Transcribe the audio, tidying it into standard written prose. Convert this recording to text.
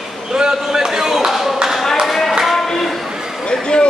Throw tu, Matthew. Matthew.